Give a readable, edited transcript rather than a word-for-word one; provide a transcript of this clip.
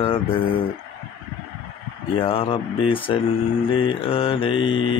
യാ റബ്ബി സല്ലി അലൈഹി.